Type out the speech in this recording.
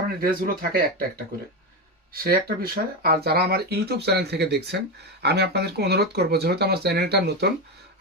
কারণ ড্রেসগুলো থাকে একটা একটা করে, সে একটা বিষয়। আর যারা আমার ইউটিউব চ্যানেল থেকে দেখছেন, আমি আপনাদেরকে অনুরোধ করবো, যেহেতু আমার চ্যানেলটা নতুন,